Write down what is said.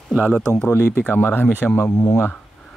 Lalo tong Prolifica, marami siyang mamunga.